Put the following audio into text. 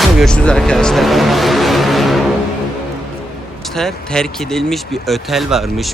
Görüşürüz arkadaşlar. Terk edilmiş bir otel varmış.